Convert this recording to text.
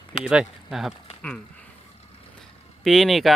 ปีเลยนะครับ ปีนี้ก็